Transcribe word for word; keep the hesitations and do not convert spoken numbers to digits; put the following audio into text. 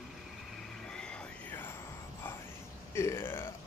Yeah.